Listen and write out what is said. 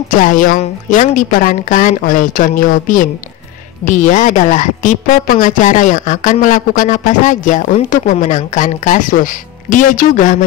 Chaeyong yang diperankan oleh Jeon Yeo Bin. Dia adalah tipe pengacara yang akan melakukan apa saja untuk memenangkan kasus. Dia juga